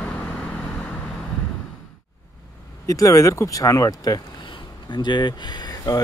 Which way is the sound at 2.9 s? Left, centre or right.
Left.